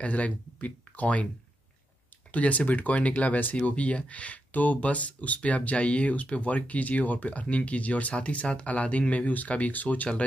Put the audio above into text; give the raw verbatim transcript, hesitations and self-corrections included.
As like bitcoin. तो जैसे bitcoin निकला वैसे ही वो भी है। तो बस उस पर आप जाइए, उस पर वर्क कीजिए और फिर अर्निंग कीजिए। और साथ ही साथ अलादीन में भी उसका भी एक शो चल रहा है।